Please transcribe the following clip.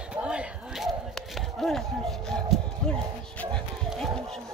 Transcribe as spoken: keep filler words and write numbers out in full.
Hola, hola, hola, hola, consumo, hola, consumo, consumo.